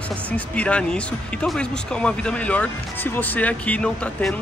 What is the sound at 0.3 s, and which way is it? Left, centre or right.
Speech, centre.